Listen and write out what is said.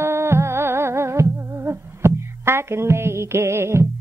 I can make it.